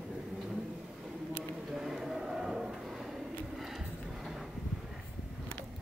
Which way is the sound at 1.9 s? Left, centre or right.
Centre.